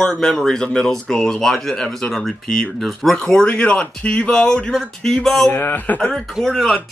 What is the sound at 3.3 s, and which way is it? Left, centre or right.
Speech, centre.